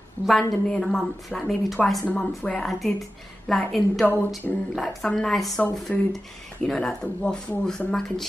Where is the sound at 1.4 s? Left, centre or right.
Centre.